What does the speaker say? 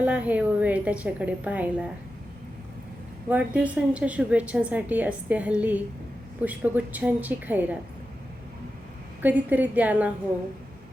आहे हो वेळ त्याच्याकडे पाहायला? वाढदिवसांच्या शुभेच्छांसाठी असते हल्ली पुष्पगुच्छांची खैरात. कधीतरी द्या ना हो.